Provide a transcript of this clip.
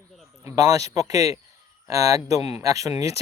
বাংলাদেশের পক্ষে একদম 100 নিচে।